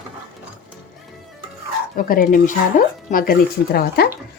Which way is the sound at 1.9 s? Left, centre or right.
Left.